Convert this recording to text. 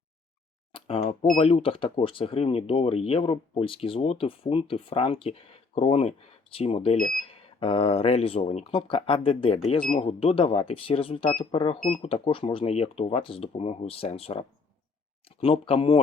По валютах також це гривні, долари, євро, польські злоти, фунти, франки, крони в цій моделі реалізовані. Кнопка ADD дає змогу додавати всі результати перерахунку, також можна її активувати з допомогою сенсора. Кнопка More.